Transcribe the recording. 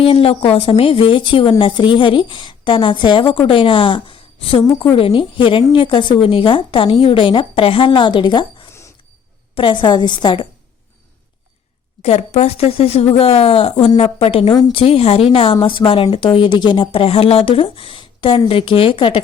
సమయంలో కోసమే వేచి ఉన్న శ్రీహరి తన సేవకుడైన సుముఖుడిని హిరణ్యకశిపునిగా, తనయుడైన ప్రహ్లాదుడిగా ప్రసాదిస్తాడు. గర్భస్థ శిశువుగా ఉన్నప్పటి నుంచి హరినామ స్మరణతో ఎదిగిన ప్రహ్లాదుడు తండ్రికే.